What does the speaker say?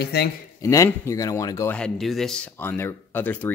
And then you're going to want to go ahead and do this on the other three.